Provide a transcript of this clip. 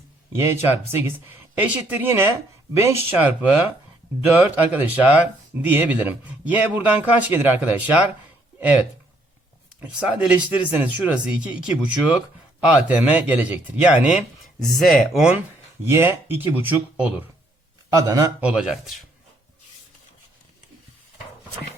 Y çarpı 8 eşittir yine 5 çarpı 4 arkadaşlar diyebilirim. Y buradan kaç gelir arkadaşlar? Evet. Sadeleştirirseniz şurası 2, 2,5 ATM gelecektir. Yani Z 10, Y 2,5 olur. Adana olacaktır.